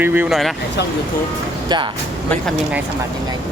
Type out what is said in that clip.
รีวิวหน่อยนะ ในช่อง YouTube จ้า มันทำยังไงสมัครยังไง